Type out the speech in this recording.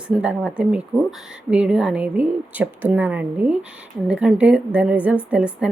తర్వాతే మీకు వీడియో అనేది చెప్తున్నానండి. ఎందుకంటే దాని రిజల్ట్స్ తెలిస్తే.